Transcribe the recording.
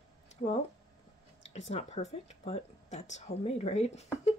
Well, it's not perfect, but that's homemade, right?